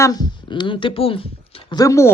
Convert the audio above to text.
типу, вимога.